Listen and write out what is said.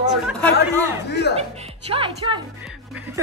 How do you do that? Try, try.